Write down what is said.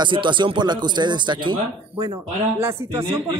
La situación por la que usted está aquí. Bueno, la situación por